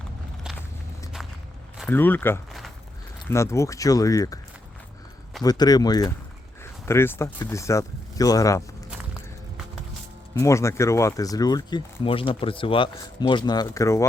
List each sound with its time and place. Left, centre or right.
1.8 s a sound: centre
3.2 s speech: centre
5.4 s speech: centre
10.3 s speech: centre